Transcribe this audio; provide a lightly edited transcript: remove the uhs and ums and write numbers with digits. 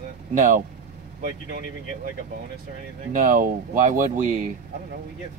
No. Like, you don't even get, like, a bonus or anything? No. Why would we? I don't know. We get